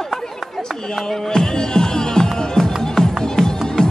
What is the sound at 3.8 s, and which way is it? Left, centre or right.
Music, left.